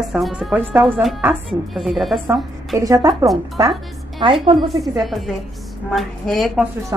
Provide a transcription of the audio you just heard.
Você pode estar usando assim, fazer hidratação, ele já tá pronto, tá? Aí, quando você quiser fazer uma reconstrução.